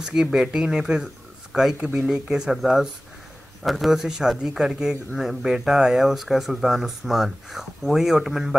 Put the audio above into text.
उसकी बेटी ने फिर काई कबीले के सरदार अर्तुगरुल से शादी करके बेटा आया उसका सुल्तान उस्मान, वही ओटोमन।